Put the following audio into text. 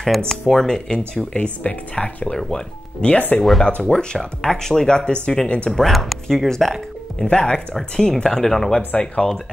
Transform it into a spectacular one. The essay we're about to workshop actually got this student into Brown a few years back. In fact, our team found it on a website called